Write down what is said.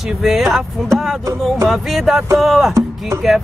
Te vê afundado numa vida à toa, que quer.